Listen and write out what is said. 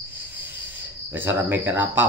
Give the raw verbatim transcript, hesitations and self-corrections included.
Wis ora mikir apa.